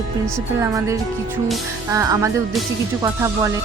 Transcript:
Principal আমাদের উদ্দেশ্যে কিছু কথা বলেন।